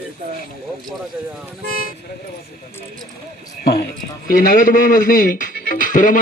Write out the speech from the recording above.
ఈ నగదు బహుమతిని.